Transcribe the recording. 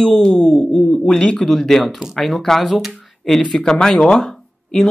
O líquido dentro. Aí, no caso, ele fica maior e não